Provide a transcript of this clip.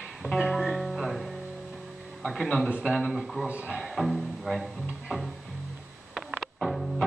So, I couldn't understand them, of course. Anyway.